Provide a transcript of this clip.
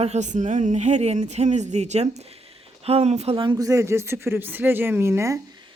Arkasını, önünü, her yerini temizleyeceğim. Halımı falan güzelce süpürüp sileceğim yine.